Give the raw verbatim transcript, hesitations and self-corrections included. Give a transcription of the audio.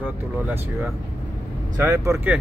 Rótulo la ciudad. ¿Sabe por qué?